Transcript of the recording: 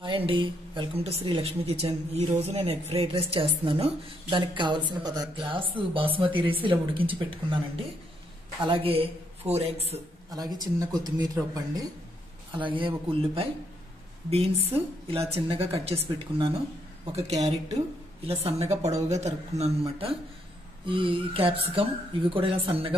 Hi అండి, welcome to Sri Lakshmi kitchen. ఈ రోజు నేను egg fried rice చేస్తున్నాను. దానికి కావాల్సిన పదార్థాలు: గ్లాసు బాస్మతి రైస్ ఇలా ఉడికించి పెట్టుకున్నానండి. అలాగే 4 ఎగ్స్, అలాగే చిన్న కొత్తిమీర రొప్పండి, అలాగే ఒక ఉల్లిపాయ, బీన్స్ ఇలా చిన్నగా కట్ చేసి పెట్టుకున్నాను, ఒక క్యారెట్ ఇలా సన్నగా పొడవుగా తరుక్కున్నాను అనమాట. ఈ క్యాప్సికమ్ ఇవి కూడా ఇలా సన్నగా.